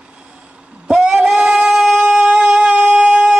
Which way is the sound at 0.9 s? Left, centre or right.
Right.